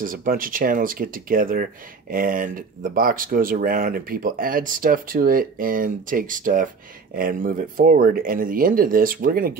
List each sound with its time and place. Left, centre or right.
0.0 s speech: right